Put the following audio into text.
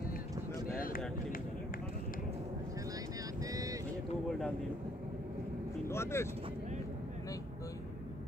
Bat झटके में भैया दो बॉल डाल दिए। तीन दो आतिश। नहीं, दो ही।